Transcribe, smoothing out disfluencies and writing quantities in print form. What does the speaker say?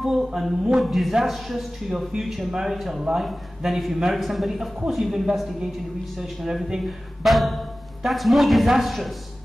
And more disastrous to your future marital life than if you married somebody. Of course you've investigated, researched and everything, but that's more disastrous.